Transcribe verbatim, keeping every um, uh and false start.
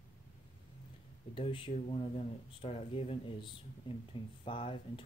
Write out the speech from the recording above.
The dose you're gonna start out giving is in between five and